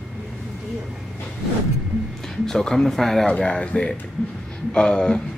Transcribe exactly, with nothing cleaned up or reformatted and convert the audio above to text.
So come to find out, guys, that uh.